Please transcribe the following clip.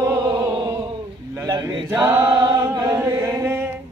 लग जा गले।